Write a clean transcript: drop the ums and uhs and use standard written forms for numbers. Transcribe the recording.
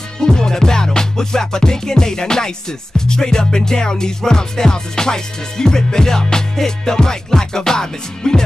Who wanna battle? Which rapper thinking they the nicest? Straight up and down, these rhyme styles is priceless. We rip it up, hit the mic like a virus. We never.